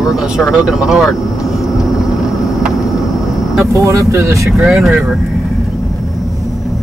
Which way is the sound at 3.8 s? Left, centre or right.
Right.